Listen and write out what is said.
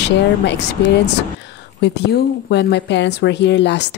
Share my experience with you when my parents were here last